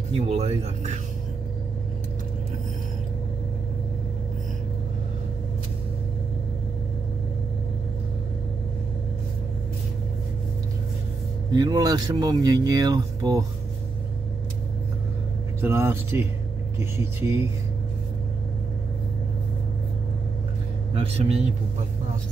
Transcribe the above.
Olej, tak. Minule jsem ho měnil po 14 tisících, jak se mění po 15.